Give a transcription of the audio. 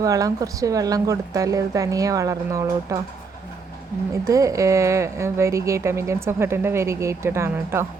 വളം കുറച്ച് വെള്ളം കൊടുത്താൽ ഇത് തനിയെ വളർന്നോളൂ കേട്ടോ. ഇത് variegated, millions of ഹെട്ടിന്റെ variegated ആണ് കേട്ടോ.